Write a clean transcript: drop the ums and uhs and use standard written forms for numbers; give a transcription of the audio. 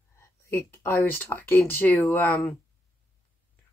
Like I was talking to